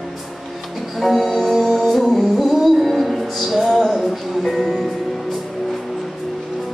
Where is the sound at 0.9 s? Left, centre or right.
Centre.